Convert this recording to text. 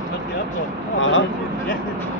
Aha.